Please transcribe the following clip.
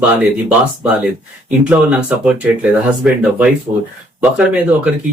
బాలేదు, ఈ బాస్ బాలేదు, ఇంట్లో వాళ్ళు నాకు సపోర్ట్ చేయట్లేదు, హస్బెండ్ వైఫ్, ఒకరి మీద ఒకరికి.